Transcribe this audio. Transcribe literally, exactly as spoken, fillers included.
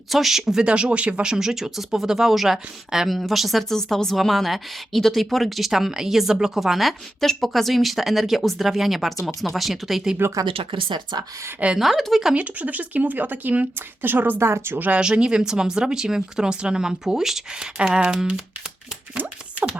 Coś wydarzyło się w waszym życiu, co spowodowało, że um, wasze serce zostało złamane i do tej pory gdzieś tam jest zablokowane. Też pokazuje mi się ta energia uzdrawiania bardzo mocno właśnie tutaj tej blokady czakry serca. No ale dwójka mieczy przede wszystkim mówi o takim też o rozdarciu, że, że nie wiem, co mam zrobić, nie wiem, w którą stronę mam pójść. Um, no,